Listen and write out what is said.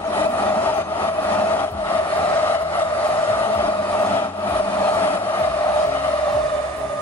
(no speech)